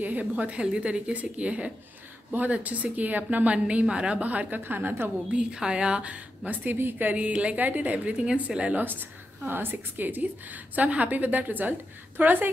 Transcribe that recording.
है, बहुत हेल्दी तरीके से किए हैं, बहुत अच्छे से किए है, अपना मन नहीं मारा, बाहर का खाना था वो भी खाया, मस्ती भी करी, like I did everything and still I lost 6 kgs. So I am happy with that result. थोड़ा सा।